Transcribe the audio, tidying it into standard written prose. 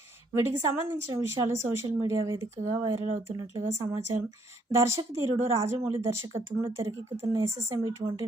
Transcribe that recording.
వీటికి సంబంధించిన విషయాలు సోషల్ మీడియా వేదికగా వైరల్ అవుతున్నట్లుగా సమాచారం. దర్శకధీరుడు రాజమౌళి దర్శకత్వంలో తెరకెక్కుతున్న ఎస్ఎస్ఎంబి 29.